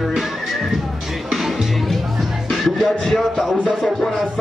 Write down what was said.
Do que adianta usar seu coração?